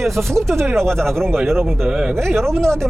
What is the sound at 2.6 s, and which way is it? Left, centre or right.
Speech, centre.